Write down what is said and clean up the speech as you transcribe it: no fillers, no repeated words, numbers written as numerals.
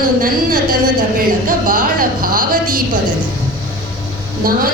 ನನ್ನ ತನದ ಬೆಳಕ ಬಾಳ ಭಾವದೀಪದಲ್ಲಿ. ನಾನು.